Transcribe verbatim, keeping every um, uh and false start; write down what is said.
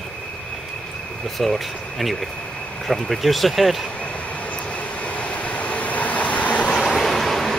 Would have thought. Anyway, Cranbridge is ahead.